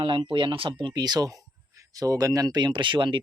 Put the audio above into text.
Lang po yan ng 10 piso. So ganyan po yung presyuhan dito.